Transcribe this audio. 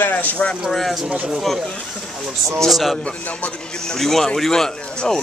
Ass rapper ass motherfucker. What's up? What do you want? What do you want? No,